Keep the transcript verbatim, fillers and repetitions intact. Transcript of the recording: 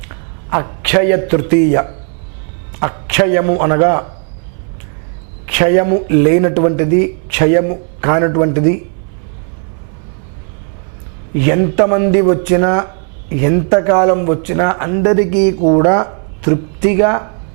అక్షయ తృతీయ, అక్షయము అనగా క్షయము లేనటువంటిది, క్షయము కానటువంటిది. ఎంతమంది వచ్చినా, ఎంతకాలం వచ్చినా అందరికీ కూడా తృప్తిగా.